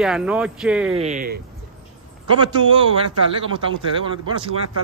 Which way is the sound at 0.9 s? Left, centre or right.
Right.